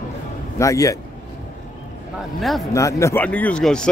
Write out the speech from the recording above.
Not yet. Not never. Not never. I knew you was going to say.